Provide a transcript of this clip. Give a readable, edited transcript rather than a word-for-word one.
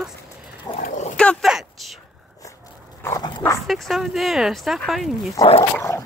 Go fetch! The stick's over there. Stop fighting yourself.